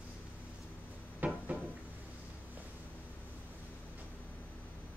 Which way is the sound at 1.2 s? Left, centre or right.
Right.